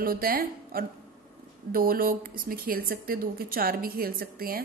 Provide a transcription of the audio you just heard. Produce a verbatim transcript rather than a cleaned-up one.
होता है और दो लोग इसमें खेल सकते हैं, दो के चार भी खेल सकते हैं।